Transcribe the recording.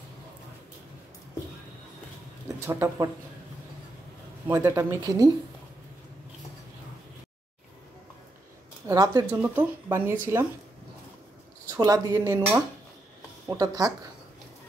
ঝটাপট ময়দাটা মেখে নিই। রাতের জন্য তো বানিয়েছিলাম ছোলা দিয়ে নেনুয়া, ওটা থাক।